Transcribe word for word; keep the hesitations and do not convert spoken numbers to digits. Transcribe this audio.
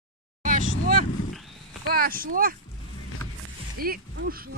Пошло, пошло и ушло.